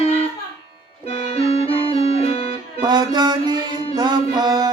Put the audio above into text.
പ ധ നി ധ പ.